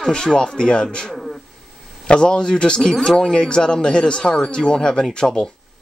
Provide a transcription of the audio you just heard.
push you off the edge. As long as you just keep throwing eggs at him to hit his heart, you won't have any trouble.